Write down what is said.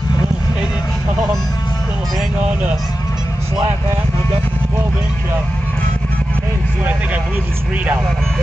A little 8-inch long, little hang on slap hat, and I've got some 12-inch. Dude, I think I blew this reed out.